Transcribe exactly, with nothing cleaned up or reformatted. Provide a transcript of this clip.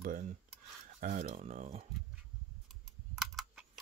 Button. I don't know.